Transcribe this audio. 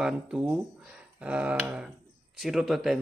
1 to 0 to 10.